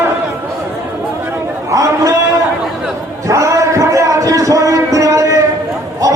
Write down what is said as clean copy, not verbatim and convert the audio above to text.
আমরা যারা এখানে আছি শহীদ মিনারে।